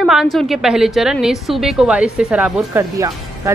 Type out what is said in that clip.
Monsoon के पहले चरण ने सूबे को बारिश से सराबोर कर दिया।